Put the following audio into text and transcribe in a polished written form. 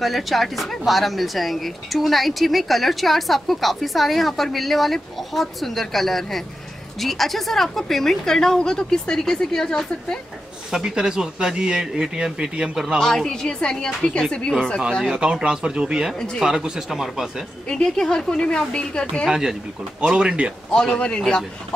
Colour chart इसमें 12 मिल जाएंगे। 290 में कलर चार्ट्स आपको काफ़ी सारे यहाँ पर मिलने वाले, बहुत सुंदर कलर हैं जी। अच्छा सर, आपको पेमेंट करना होगा तो किस तरीके से किया जा सकता है? सभी तरह से हो सकता है जी, ATM Paytm करना हो, RTGS NEFT कैसे भी हो सकता है। अकाउंट ट्रांसफर जो भी है सारा कुछ सिस्टम हमारे पास है। इंडिया के हर कोने में आप डील करते हैं? हाँ जी, हाँ जी बिल्कुल, all over India. All over India.